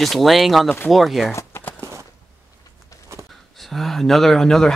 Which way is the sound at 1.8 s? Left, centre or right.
Right.